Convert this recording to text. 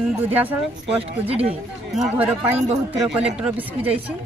ଦୁଧିଆସ, post କୁଜିଡି। ମୁଁ ଘର ପାଇଁ ବହୁତ ଥର କଲେକ୍ଟର ଅଫିସକୁ ଯାଇଛି।